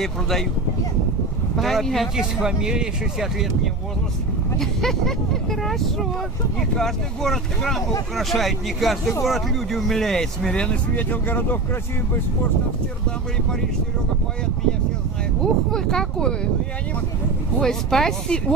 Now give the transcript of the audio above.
Продаю. Торопитесь, фамилия, 60 лет мне возраст. Хорошо. Не каждый город храмы украшает, не каждый город люди умиляет. Смиренный светил городов красивый, Босфор, Амстердам или Париж, Серега поэт, меня все знают. Ух вы какой! Ну, я не... Ой, спасибо.